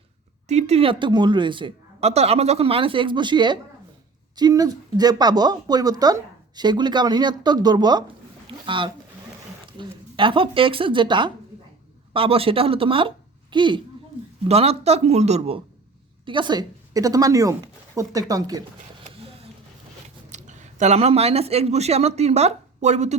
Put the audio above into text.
তিনটি ঋণাত্মক মূল রয়েছে। অর্থাৎ আমরা যখন মাইনাস এক্স বসিয়ে চিহ্ন যে পাবো পরিবর্তন, সেগুলিকে আমরা ঋণাত্মক ধরবো। আর F of x যেটা পাবো সেটা হলো তোমার কি? ধনাত্মক মূল ধরবো, ঠিক আছে? এটা তোমার নিয়ম প্রত্যেকটা অঙ্কের। তাহলে আমরা মাইনাস এক্স বসিয়ে আমরা তিনবার পরিবর্তিত।